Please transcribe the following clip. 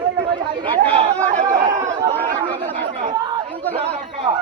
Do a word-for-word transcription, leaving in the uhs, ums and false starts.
Dhaka. Dhaka.